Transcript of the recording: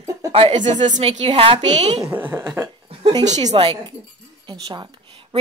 All right, does this make you happy? I think she's like in shock.